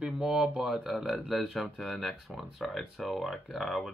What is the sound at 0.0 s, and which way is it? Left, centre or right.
Speech, centre.